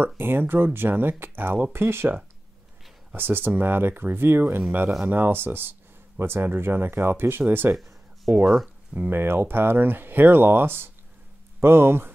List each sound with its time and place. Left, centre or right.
0.0 s speech: right